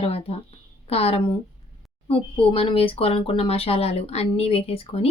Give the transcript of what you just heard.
తర్వాత కారము, ఉప్పు, మనం వేసుకోవాలనుకున్న మసాలాలు అన్నీ వేసేసుకొని.